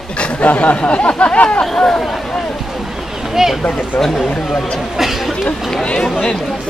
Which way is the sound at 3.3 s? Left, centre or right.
Centre.